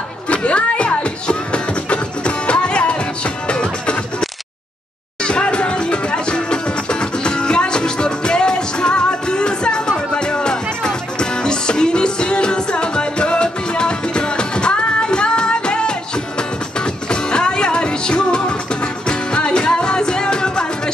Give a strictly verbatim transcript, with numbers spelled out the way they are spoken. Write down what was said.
Три, а я лечу, а я лечу. Прощаться не хочу, хочу, чтоб вечно длился мой полет. Неси, неси же самолет меня вперед, а я лечу, а я лечу, а я на землю возвращаюсь.